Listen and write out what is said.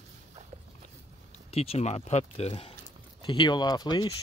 Teaching my pup to heel off leash.